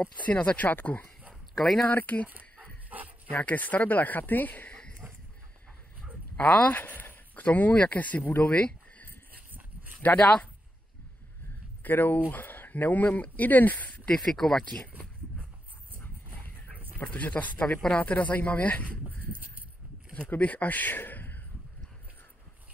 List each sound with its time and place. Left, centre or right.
0.0 s speech: left
2.6 s dog: right
3.3 s speech: left
5.0 s a sound: right
6.3 s speech: left
6.7 s speech: left
9.5 s a sound: right
10.0 s speech: left
11.8 s speech: left
14.0 s speech: centre
16.3 s dog: left
17.0 s speech: left
20.2 s a man's voice: left